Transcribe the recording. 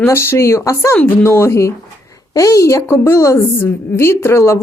На шию, а сам в ноги. Ей, як кобила звітрила.